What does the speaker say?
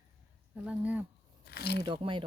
กำลังงาม อันนี้ดอกไม้